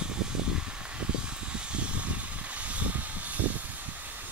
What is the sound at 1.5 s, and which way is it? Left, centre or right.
Vehicle, centre.